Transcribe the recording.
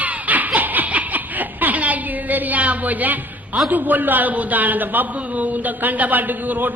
எனக்கு தெரியாம போச்சேன். அது பொல்லாத போதான் அந்த பப்பு இந்த கண்ட பாட்டுக்கு ரோட்டு.